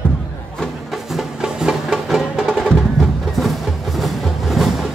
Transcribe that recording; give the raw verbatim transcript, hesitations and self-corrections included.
(no speech)